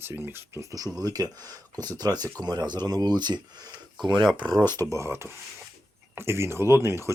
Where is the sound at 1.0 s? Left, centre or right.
Right.